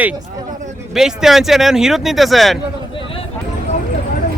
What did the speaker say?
বেচতে আনছেন, এখন হিরত নিতেছেন।